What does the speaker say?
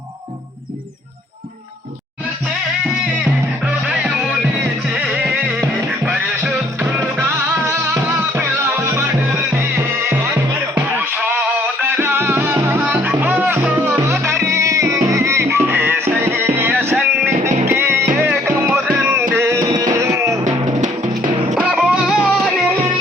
హృదయము పరిశుద్ధులుగా పిలువబడండి. ఓ సోదరా, ఓ సోదరి, యేసయ్య సన్నిధికి ఏకము రండి. ప్రభువాని.